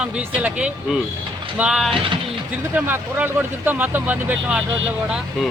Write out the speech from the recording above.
బీసీలకి మా తిరుగుతే మా కుర్రాళ్ళు కూడా తిరుగుతాం, మొత్తం బంద్ పెట్టినాం ఆ రోడ్లో కూడా.